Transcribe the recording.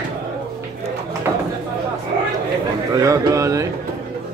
O homem tá jogando, hein?